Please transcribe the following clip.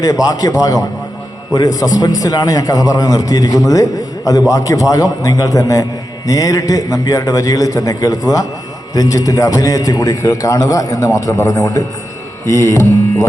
ബാക്കി ഭാഗം ഒരു സസ്പെൻസിലാണ് ഞാൻ കഥ പറഞ്ഞ് നിർത്തിയിരിക്കുന്നത്. അത് ബാക്കി ഭാഗം നിങ്ങൾ തന്നെ നേരിട്ട് നമ്പ്യാരുടെ വരികളിൽ തന്നെ കേൾക്കുക, രഞ്ജിത്തിന്റെ അഭിനയത്തെ കൂടി കാണുക എന്ന് മാത്രം പറഞ്ഞുകൊണ്ട് ഈ.